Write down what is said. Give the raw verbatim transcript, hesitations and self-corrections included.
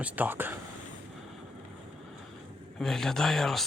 Ось так виглядає.